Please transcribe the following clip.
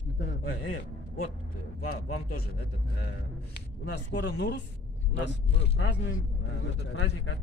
Ой, вот вам тоже этот, у нас скоро Нооруз, у нас мы празднуем этот праздник.